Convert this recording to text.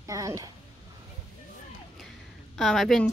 And I've been